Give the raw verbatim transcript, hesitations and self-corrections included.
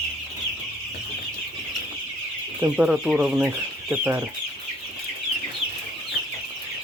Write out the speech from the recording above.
Температура в них тепер.